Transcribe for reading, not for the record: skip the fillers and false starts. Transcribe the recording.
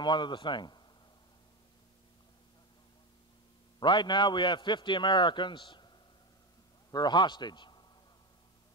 One other thing. Right now we have 50 Americans who are hostage.